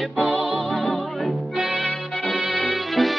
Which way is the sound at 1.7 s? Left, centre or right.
Left.